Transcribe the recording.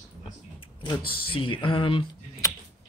Let's see.